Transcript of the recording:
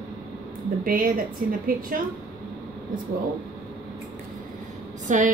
The bear that's in the picture as well. So